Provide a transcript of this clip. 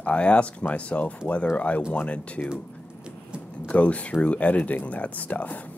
I asked myself whether I wanted to go through editing that stuff.